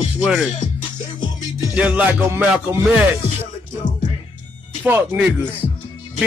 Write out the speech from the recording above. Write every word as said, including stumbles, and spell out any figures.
Sweater. Just like a Malcolm X. Fuck niggas.